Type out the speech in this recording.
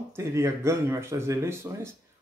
Teria ganho estas eleições.